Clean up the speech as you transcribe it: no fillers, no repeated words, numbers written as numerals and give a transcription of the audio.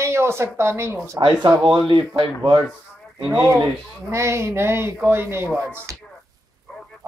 नहीं हो सकता, नहीं हो सकता। I have only 5 words in English. नहीं नहीं, कोई नहीं वर्ड्स।